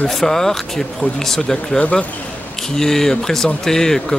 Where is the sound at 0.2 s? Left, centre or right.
Centre.